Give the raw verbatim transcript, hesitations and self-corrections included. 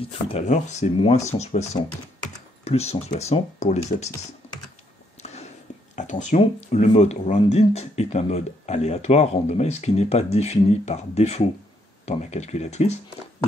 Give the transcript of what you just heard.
Tout à l'heure, c'est moins cent soixante plus cent soixante pour les abscisses. Attention, le mode randint est un mode aléatoire, randomize, qui n'est pas défini par défaut dans ma calculatrice.